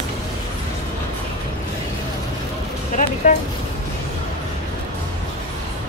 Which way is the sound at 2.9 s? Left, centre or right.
Left.